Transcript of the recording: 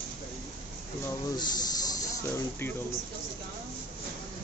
Flowers $70.